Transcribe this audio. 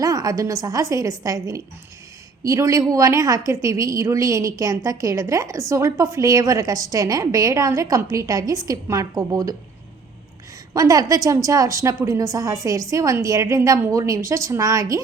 ಅದನ್ನು ಸಹ ಸೇರಿಸ್ತಾ ಇದ್ದೀನಿ. ಈರುಳ್ಳಿ ಹೂವನೇ ಹಾಕಿರ್ತೀವಿ, ಈರುಳ್ಳಿ ಏನಕ್ಕೆ ಅಂತ ಕೇಳಿದ್ರೆ ಸ್ವಲ್ಪ ಫ್ಲೇವರ್ಗಷ್ಟೇ, ಬೇಡ ಅಂದರೆ ಕಂಪ್ಲೀಟಾಗಿ ಸ್ಕಿಪ್ ಮಾಡ್ಕೋಬೋದು. ಒಂದು ಅರ್ಧ ಚಮಚ ಅರಿಶಿನ ಪುಡಿನೂ ಸಹ ಸೇರಿಸಿ ಒಂದು 2ರಿಂದ 3 ನಿಮಿಷ ಚೆನ್ನಾಗಿ.